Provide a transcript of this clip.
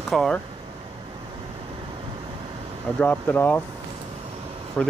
Car. I dropped it off for